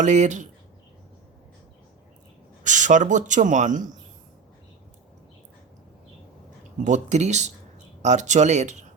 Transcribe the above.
চলের সর্বোচ্চ মান 32 আর চলের